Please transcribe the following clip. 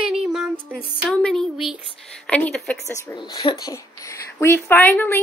Many months and so many weeks. I need to fix this room. Okay. We finally